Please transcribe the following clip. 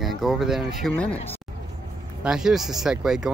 Gonna go over there in a few minutes. Now here's the Segway going.